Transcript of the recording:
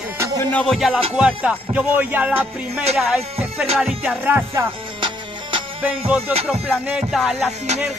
Yo no voy a la cuarta, yo voy a la primera. Este Ferrari te arrasa. Vengo de otro planeta, la sinergia.